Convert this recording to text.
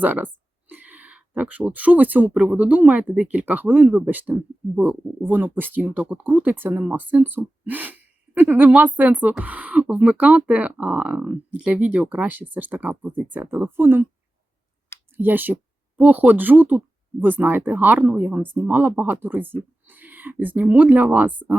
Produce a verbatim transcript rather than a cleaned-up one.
Зараз. Так що, от, що ви з цього приводу думаєте? Декілька хвилин, вибачте, бо воно постійно так от крутиться, нема сенсу. Нема сенсу вмикати, а для відео краще все ж така позиція телефону. Я ще походжу тут, ви знаєте, гарно, я вам знімала багато разів. Зніму для вас.